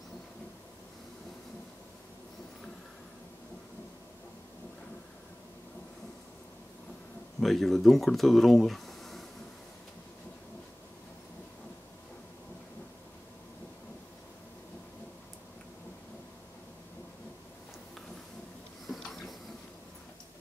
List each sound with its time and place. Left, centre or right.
7.3 s speech: centre
18.9 s printer: centre